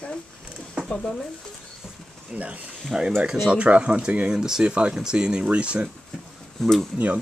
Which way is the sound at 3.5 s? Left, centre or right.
Right.